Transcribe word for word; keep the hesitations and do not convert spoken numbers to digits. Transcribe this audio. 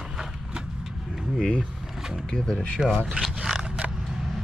And we will give it a shot.